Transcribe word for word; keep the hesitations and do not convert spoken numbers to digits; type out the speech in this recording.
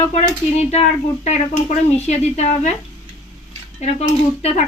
করে চিনিটা আর গুড়টা এরকম করে মিশিয়ে দিতে হবে, এরকম ঘুরতে থাক।